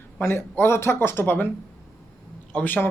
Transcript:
মানে অযথা কষ্ট পাবেন। অবশ্যই আমার।